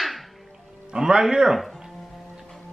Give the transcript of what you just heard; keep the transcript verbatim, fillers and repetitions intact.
I'm right here.